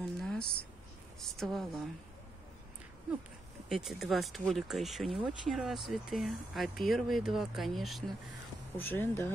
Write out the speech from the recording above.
У нас ствола. Ну, эти два стволика еще не очень развитые, а первые два, конечно, уже, да,